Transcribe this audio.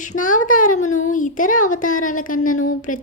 కృష్ణావతారమును ఇతర అవతారాల కన్నను.